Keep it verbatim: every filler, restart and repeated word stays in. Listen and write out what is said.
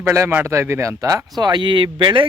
ಬೆಳೆ ಮಾಡ್ತಾ ಇದ್ದೀನಿ ಅಂತ. ಸೊ ಈ ಬೆಳೆ.